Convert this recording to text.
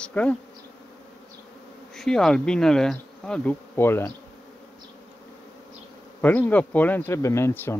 Și albinele aduc polen. Pe lângă polen trebuie menționat.